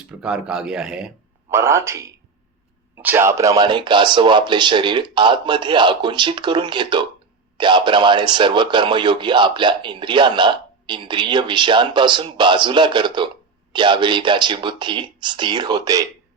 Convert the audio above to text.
प्रकार कहा गया है। मराठी. ज्याप्रमाणे कासव आपले शरीर आतमध्ये आकुंचित करून घेतो, त्याप्रमाणे सर्व कर्मयोगी आपल्या इंद्रियांना इंद्रिय विषयांपासून बाजूला करतो. त्यावेळी त्याची बुद्धी स्थिर होते.